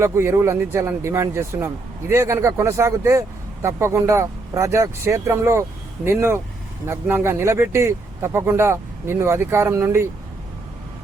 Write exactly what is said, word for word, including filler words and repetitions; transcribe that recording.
ఎరువులు అందించాలని డిమాండ్ చేస్తున్నాం. ఇదే కనుక కొనసాగితే తప్పకుండా ప్రజాక్షేత్రంలో నిన్ను నగ్నంగా నిలబెట్టి తప్పకుండా నిన్ను అధికారం నుండి.